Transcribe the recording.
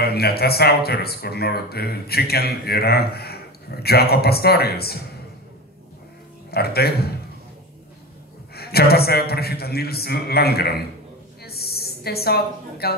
Ne tas autorius, kur nors Chicken yra Jaco Pastorius. Ar taip? Čia pas save parašyta Nils Landgren. Jis tiesiog gal.